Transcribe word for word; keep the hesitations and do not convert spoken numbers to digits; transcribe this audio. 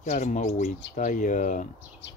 Chiar mă uit, tai uh,